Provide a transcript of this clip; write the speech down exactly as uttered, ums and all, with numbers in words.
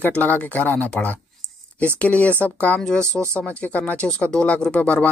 Ticket लगा के घर आना पड़ा। इसके लिए ये सब काम जो है सोच समझ के करना चाहिए, उसका दो लाख रुपया बर्बाद।